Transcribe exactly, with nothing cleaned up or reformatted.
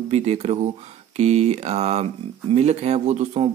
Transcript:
भी देख रहे हो कि आ, मिल्क है वो दोस्तों।